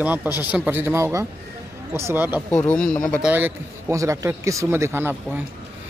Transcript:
जमा प्रशासन पर्ची जमा होगा। उसके बाद आपको रूम नंबर बताया गया कौन से डॉक्टर किस रूम में दिखाना आपको है।